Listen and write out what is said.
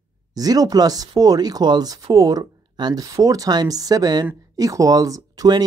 0 plus 4 equals 4 and 4 times 7 equals 20.